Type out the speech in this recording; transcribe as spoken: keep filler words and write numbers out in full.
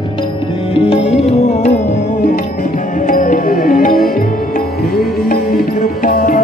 तेरी ओट है, तेरी कृपा।